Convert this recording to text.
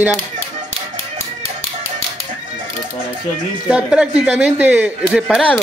Mira. Está prácticamente reparado.